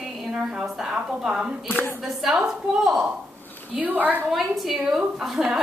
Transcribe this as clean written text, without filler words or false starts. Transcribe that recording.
In our house, the Appelboom is the South Pole. You are going to,